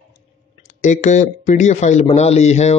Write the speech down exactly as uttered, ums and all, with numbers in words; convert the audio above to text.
एक P D F file बना ली है।